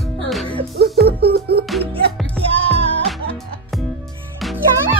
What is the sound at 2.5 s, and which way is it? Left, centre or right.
Music, right.